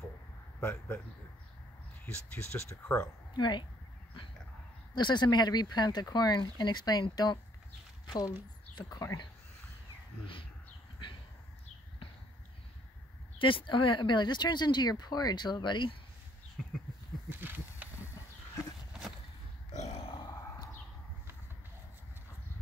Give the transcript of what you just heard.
But he's just a crow. Right. Yeah. Looks like somebody had to replant the corn and explain, don't pull the corn. This, oh, I'd be like, this turns into your porridge, little buddy.